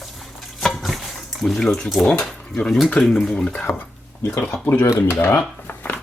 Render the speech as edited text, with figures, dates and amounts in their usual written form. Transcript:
문질러 주고 이런 융털 있는 부분에 다 밀가루 다 뿌려줘야 됩니다.